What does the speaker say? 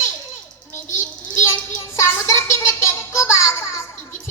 Mediterranean സമുദ്രത്തിന്റെ തെക്കു ഭാഗത്ത് സ്ഥിതി.